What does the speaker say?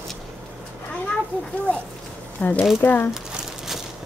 I know how to do it. Oh, there you go.